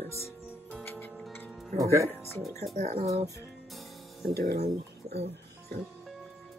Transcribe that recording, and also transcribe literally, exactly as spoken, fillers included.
Okay. Right, so cut that off and do it on. Oh, so.